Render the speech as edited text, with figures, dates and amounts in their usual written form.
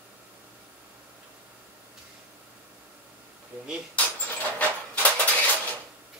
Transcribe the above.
공이.